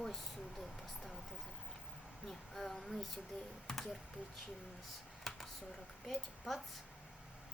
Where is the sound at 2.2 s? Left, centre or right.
Centre.